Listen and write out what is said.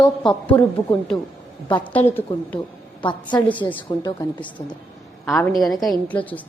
పప్పు రుబ్బుకుంటూ, బట్టలుతుకుంటూ, పచ్చళ్ళు చేసుకుంటూ కనిపిస్తుంది. ఆవిడ గనక ఇంట్లో చూస్తే.